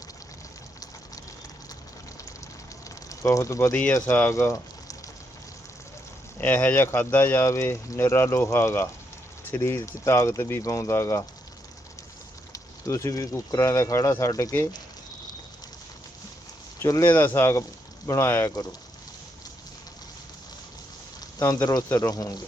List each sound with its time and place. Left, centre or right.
2.9 s speech: left
6.4 s speech: left
12.5 s vehicle: left
13.6 s speech: left
17.0 s speech: left
21.4 s speech: left